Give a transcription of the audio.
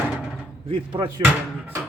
Відпрацьовані ці.